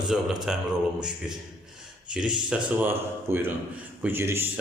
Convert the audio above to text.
Zövqlə təmir olunmuş bir giriş hissəsi var. Buyurun, bu giriş.